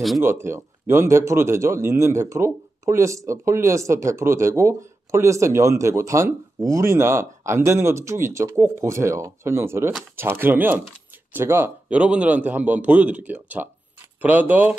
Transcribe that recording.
되는 것 같아요. 면 100% 되죠. 린넨 100%, 폴리에스터 100% 되고 폴리에스터 면 되고, 단 울이나 안 되는 것도 쭉 있죠. 꼭 보세요, 설명서를. 자, 그러면 제가 여러분들한테 한번 보여드릴게요. 자, 브라더.